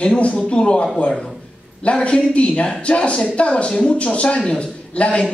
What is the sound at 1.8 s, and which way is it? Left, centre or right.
Speech, left.